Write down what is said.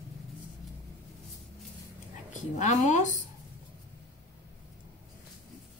Aquí vamos.